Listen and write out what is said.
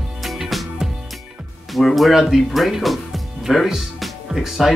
We're at the brink of very exciting.